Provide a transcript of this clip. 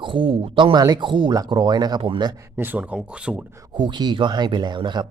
คู่ต้องมาเลขคู่หลักร้อยนะครับผมนะในส่วนของสูตรคู่คี่ก็ให้ไปแล้วนะครับ